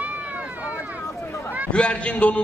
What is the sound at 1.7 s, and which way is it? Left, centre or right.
Speech, centre.